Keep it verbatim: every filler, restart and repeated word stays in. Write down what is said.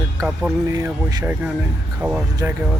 কাপড় নিয়ে বসে এখানে খাওয়ার জায়গা।